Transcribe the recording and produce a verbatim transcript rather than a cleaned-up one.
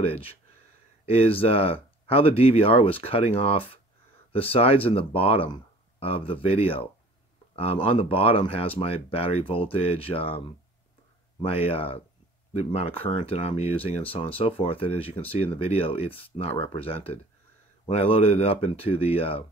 Footage is uh, how the D V R was cutting off the sides and the bottom of the video. Um, on the bottom has my battery voltage, um, my uh, the amount of current that I'm using, and so on and so forth. And as you can see in the video, it's not represented. When I loaded it up into the uh,